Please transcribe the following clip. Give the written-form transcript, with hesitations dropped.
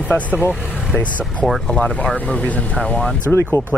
Festival. They support a lot of art movies in Taiwan. It's a really cool place.